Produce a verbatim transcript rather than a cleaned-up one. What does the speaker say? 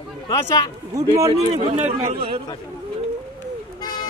Good morning, good night.